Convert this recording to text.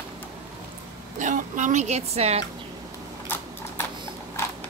No, Mommy gets that.